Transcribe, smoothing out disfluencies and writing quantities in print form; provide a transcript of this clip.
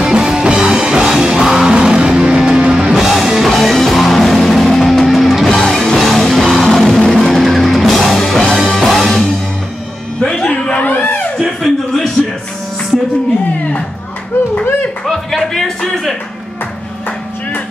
Thank you. That was Stiff and Delicious. Stiff indeed. Well, if you got a beer, cheers it. Cheers.